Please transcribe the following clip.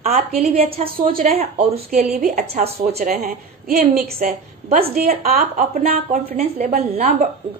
आपके लिए भी अच्छा सोच रहे हैं और उसके लिए भी अच्छा सोच रहे हैं, ये मिक्स है। बस डियर, आप अपना कॉन्फिडेंस लेवल ना।